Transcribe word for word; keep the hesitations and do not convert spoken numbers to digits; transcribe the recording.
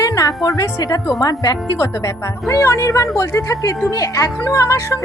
না করবে সেটা তোমার ব্যক্তিগত ব্যাপার। তখনই অনির্বাণ বলতে থাকে, তুমি এখনো আমার সঙ্গে।